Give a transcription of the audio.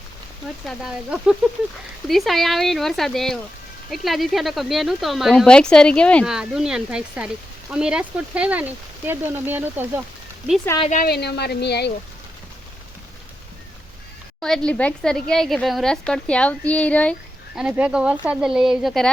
વરસાદ આવે ગયો, દિશા આવીને વરસાદ આવ્યો. એટલા દી થયા તો બેન તો અમારે. હું ભાગશાળી કહેવાય ને. હા, દુનિયાની ભાગશાળી. અમે રાજકોટ થયા ને તે દોનો બેન તો જો દિશા આજ આવે ને અમારે મેં આવ્યો. હું એટલી ભાગશાળી કહેવાય કે ભાઈ હું રાજકોટથી આવતી રહી અને ભેગો વરસાદ લઈ આવી. જો કે.